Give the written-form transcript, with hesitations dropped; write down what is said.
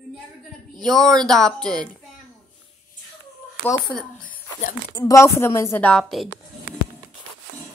You're adopted. Both of them is adopted.